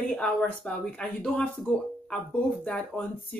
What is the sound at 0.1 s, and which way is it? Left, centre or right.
A woman's voice, centre.